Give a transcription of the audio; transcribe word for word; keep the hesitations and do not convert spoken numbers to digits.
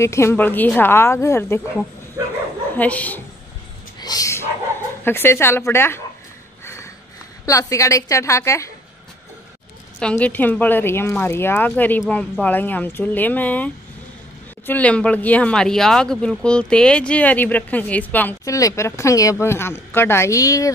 अंगीठी में बल गई है आग। और देखो हश हक से चल पड़ा लासी का डेकचा ठाके। तो अंगीठी में बल रही है हमारी आग। अरी बालेंगे हम चूल्हे में। चूल्हे में बल गई है हमारी आग बिल्कुल तेज। अरीब रखेंगे इस पर हम चूल्हे पे रखेंगे अब हम कढ़ाई।